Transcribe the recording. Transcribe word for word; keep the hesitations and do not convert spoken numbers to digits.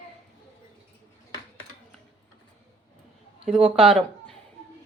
ఇదిగో కారం.